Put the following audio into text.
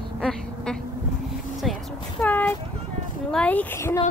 So yeah, subscribe, like, and